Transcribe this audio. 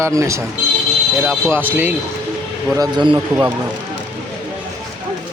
নেশা, এর আপু আসলেই ঘোরার জন্য খুব আগ্রহ।